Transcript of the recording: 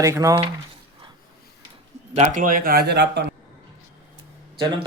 તારીખનો દાખલો એક હાજર આપવાનો. જન્મ.